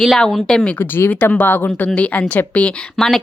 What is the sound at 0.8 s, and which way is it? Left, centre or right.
Speech, left.